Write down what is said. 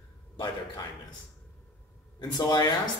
by their kindness. And so I asked